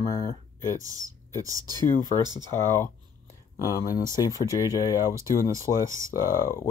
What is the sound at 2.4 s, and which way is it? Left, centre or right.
Speech, centre.